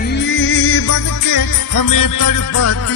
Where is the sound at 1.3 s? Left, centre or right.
Left.